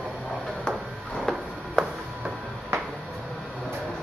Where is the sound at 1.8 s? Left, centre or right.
Centre.